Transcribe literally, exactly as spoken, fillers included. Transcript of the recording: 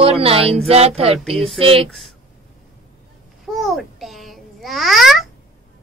Four nines are thirty-six. Four tens are.